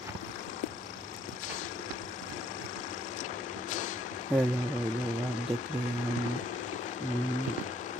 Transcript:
Hello भाई लोग, आप देख रहे हैं हम।